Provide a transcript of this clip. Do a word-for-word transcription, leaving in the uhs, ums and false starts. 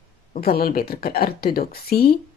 ظل البطرك الأرثوذكسي.